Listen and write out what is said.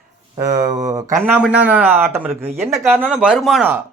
கண்ணாபின்னா ஆட்டம் இருக்குது. என்ன காரணம்னா வருமானம்.